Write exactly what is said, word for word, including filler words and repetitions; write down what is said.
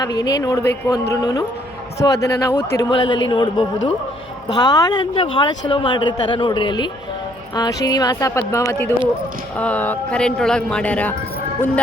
ನಾವು ಏನೇ ನೋಡಬೇಕು ಅಂದ್ರೂ ಸೊ ಅದನ್ನು ನಾವು ತಿರುಮಲದಲ್ಲಿ ನೋಡಬಹುದು. ಭಾಳ ಅಂದ್ರೆ ಭಾಳ ಚಲೋ ಮಾಡಿರ್ತಾರೆ ನೋಡ್ರಿ ಅಲ್ಲಿ. ಶ್ರೀನಿವಾಸ ಪದ್ಮಾವತಿದು ಕರೆಂಟ್ ಒಳಗೆ ಮಾಡ್ಯಾರ. ಮುಂದೆ.